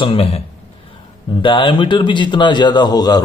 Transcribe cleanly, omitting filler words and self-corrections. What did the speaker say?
में है। डायमीटर भी जितना ज्यादा होगा।